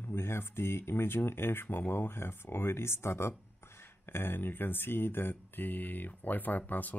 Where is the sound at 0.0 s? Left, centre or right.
Left.